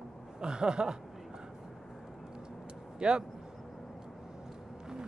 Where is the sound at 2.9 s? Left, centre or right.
Right.